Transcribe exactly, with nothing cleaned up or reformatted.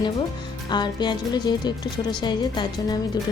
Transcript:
নেব। আর পেঁয়াজগুলো যেহেতু একটু ছোটো সাইজে, তার জন্য আমি দুটো।